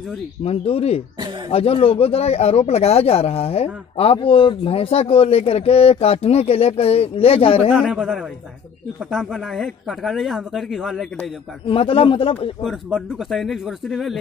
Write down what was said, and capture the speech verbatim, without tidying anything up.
मंजूरी। और जो लोगों द्वारा आरोप लगाया जा रहा है, आप वो भैंसा को लेकर के काटने के लिए ले जा रहे हैं। नहीं पता नहीं भाई साहब, ये पता हमका ना है, काट कर ले हम करके घर लेके ले जाओ। मतलब मतलब बड्डू का सैनिक।